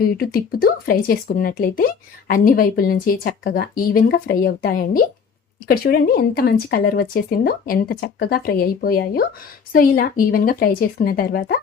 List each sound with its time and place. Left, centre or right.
0.0 s speech: left